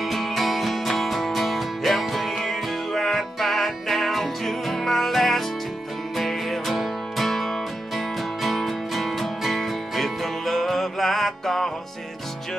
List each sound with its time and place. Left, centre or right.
0.0 s music: centre